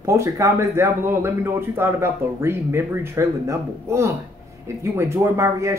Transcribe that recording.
Post your comments down below and let me know what you thought about the Rememory trailer number 1. If you enjoyed my reaction,